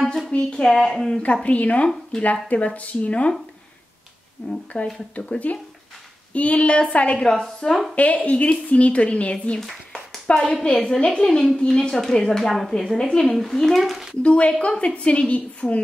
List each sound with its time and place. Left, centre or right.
0.0 s a sound: centre
0.3 s a woman's voice: left
0.7 s a woman's voice: centre
1.2 s a woman's voice: left
4.4 s a woman's voice: left
7.2 s a woman's voice: centre
7.9 s a woman's voice: left
9.6 s a sound: centre
10.5 s a woman's voice: left
12.3 s a woman's voice: centre
14.2 s a woman's voice: left